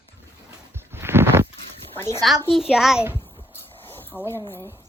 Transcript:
สวัสดีครับพี่ชาย เอาไว้ยังไง